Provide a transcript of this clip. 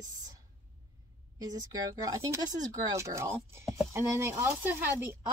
Is this Grow Girl? I think this is Grow Girl. And then they also had the